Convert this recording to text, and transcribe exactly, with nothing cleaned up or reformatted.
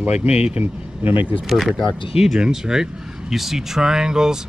Like me, you can you know, make these perfect octahedrons, right? You see triangles.